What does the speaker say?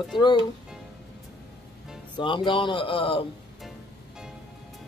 Through. So I'm gonna